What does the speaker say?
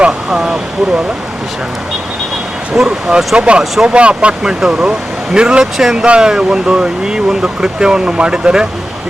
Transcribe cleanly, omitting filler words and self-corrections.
ಪೂರ್ವ ಅಲ್ಲ, ಶೋಭಾ ಅಪಾರ್ಟ್ಮೆಂಟ್ ಅವರು ನಿರ್ಲಕ್ಷ್ಯದಿಂದ ಈ ಒಂದು ಕೃತ್ಯವನ್ನು ಮಾಡಿದ್ದಾರೆ.